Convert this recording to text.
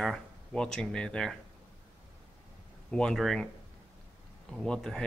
Are watching me there, wondering what the